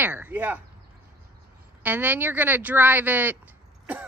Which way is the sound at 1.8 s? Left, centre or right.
Centre.